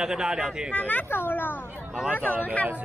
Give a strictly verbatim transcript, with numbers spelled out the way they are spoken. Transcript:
要跟大家聊天也可以。妈妈走了。妈妈走了没关系。